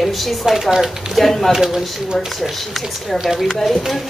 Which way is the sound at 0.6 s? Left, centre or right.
Centre.